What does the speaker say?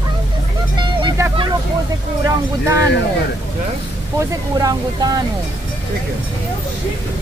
Uite acolo poze cu orangutanul. Poze cu orangutanul.